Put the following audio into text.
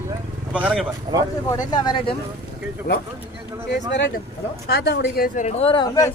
அப்ப கரங்கப்பா. போடு, எல்லாம் வரட்டும். கேஸ் வரட்டும். காத்தான்குடி கேஸ் வரட்டும். ஒரு.